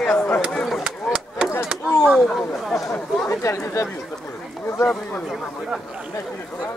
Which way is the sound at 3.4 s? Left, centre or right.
Left.